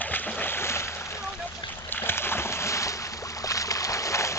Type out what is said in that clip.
No, no.